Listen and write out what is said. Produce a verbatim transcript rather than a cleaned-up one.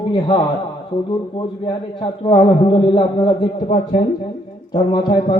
বিহার, সুদূর কোচবিহারের ছাত্র, আলহামদুলিল্লাহ আপনারা দেখতে পাচ্ছেন তার মাথায়।